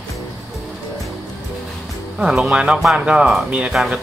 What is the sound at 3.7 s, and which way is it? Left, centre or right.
Speech, centre.